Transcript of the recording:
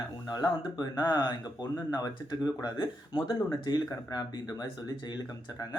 உன்னெல்லாம் வந்து இப்போ என்ன எங்கள் பொண்ணு நான் வச்சுட்டு இருக்கவே கூடாது, முதல்ல உன்னை ஜெயிலுக்கு அனுப்புறேன் அப்படின்ற மாதிரி சொல்லி ஜெயிலுக்கு அனுப்பிச்சிடுறாங்க.